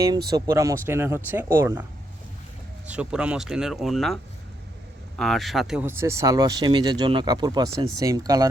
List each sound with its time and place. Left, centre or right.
0.3 s speech: centre